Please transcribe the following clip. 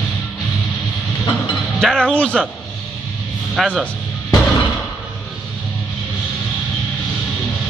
Gyere, húzzad! Ez az!